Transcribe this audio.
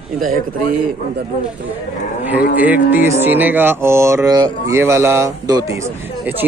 इंदा 1.30, उनका 2.30। 1.30 चीने का और ये वाला 2.30। ये।